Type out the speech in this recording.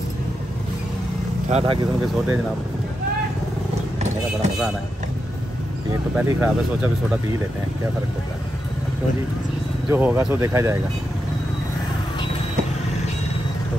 ठा ठा किस्म के सोडे जनाब, पीने का बड़ा मज़ा आना है। पेट तो पहले ही ख़राब है, सोचा भी सोडा पी लेते हैं, क्या फ़र्क पड़ता है। क्यों जी, जो होगा सो देखा जाएगा। तो।